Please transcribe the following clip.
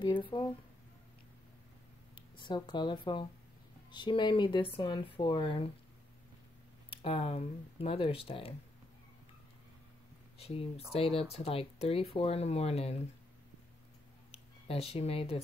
Beautiful. So colorful. She made me this one for Mother's Day. She stayed up to like 3, 4 in the morning, and she made this.